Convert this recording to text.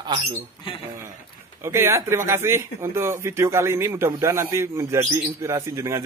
Tuh. Oke ya, terima kasih untuk video kali ini. Mudah-mudahan nanti menjadi inspirasi jenengan.